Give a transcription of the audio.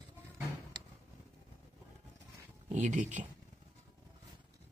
ये देखिए।